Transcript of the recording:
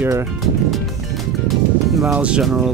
Here, Laos General.